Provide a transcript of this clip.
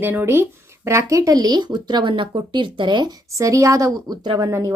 ನೋಡಿ, ಬ್ರಾಕೆಟಲ್ಲಿ ಉತ್ತರವನ್ನು ಕೊಟ್ಟಿರ್ತಾರೆ. ಸರಿಯಾದ ಉತ್ತರವನ್ನು ನೀವು.